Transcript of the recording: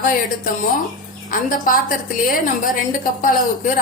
ரவை எடுத்தோமோ அந்த பாத்திரத்திலேயே நம்ம 2 கப் அளவுக்கு.